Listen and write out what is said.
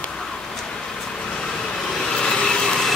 (no speech)